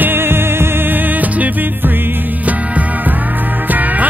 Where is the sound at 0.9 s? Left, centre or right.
Right.